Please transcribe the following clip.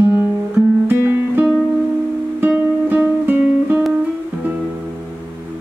(no speech)